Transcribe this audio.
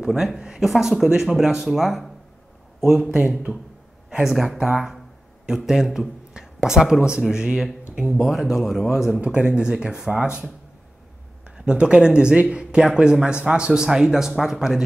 Né? Eu faço o que? Eu deixo meu braço lá? Ou eu tento resgatar, eu tento passar por uma cirurgia, embora dolorosa, não estou querendo dizer que é fácil, não estou querendo dizer que é a coisa mais fácil eu sair das quatro paredes.